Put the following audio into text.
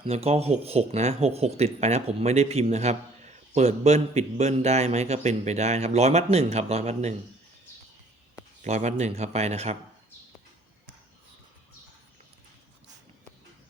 แล้วก็66นะ66ติดไปนะผมไม่ได้พิมพ์นะครับ เปิดเบิ้ลปิดเบิ้ลได้ไหมก็เป็นไปได้ครับร้อยมัดหนึ่งครับร้อยมัดหนึ่ง ร้อยมัดหนึ่งเข้าไปนะครับ